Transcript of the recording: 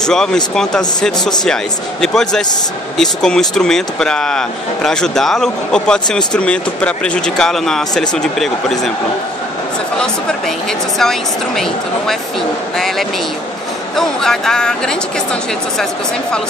Jovens quanto às redes sociais? Ele pode usar isso como um instrumento para ajudá-lo ou pode ser um instrumento para prejudicá-lo na seleção de emprego, por exemplo? Você falou super bem, rede social é instrumento, não é fim, né? Ela é meio. Então, a grande questão de redes sociais, o que eu sempre falo